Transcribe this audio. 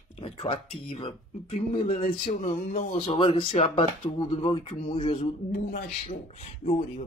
Cchiù attivo. Prima dell'elezione, non lo so, pare che si era abbattuto, un po' cchiù mucciuso, bunascione. Io 'o vedevo.